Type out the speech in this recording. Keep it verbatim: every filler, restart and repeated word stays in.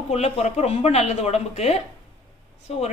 உள்ளே போகிறப்ப ரொம்ப நல்லது உடம்புக்கு. ஸோ ஒரு